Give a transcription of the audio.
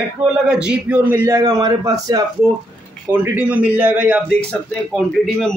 मेट्रोला का जी प्योर मिल जाएगा हमारे पास से आपको, क्वांटिटी में मिल जाएगा, ये आप देख सकते हैं क्वांटिटी में।